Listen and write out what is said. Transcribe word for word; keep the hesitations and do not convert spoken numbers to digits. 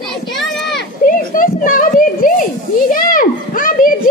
केह् हाल ऐ? ठीक, तुस सनाओ वीर जी? ठीक ऐ। हां वीर जी।